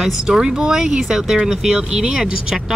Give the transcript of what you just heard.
Stormy Boy, he's out there in the field eating. I just checked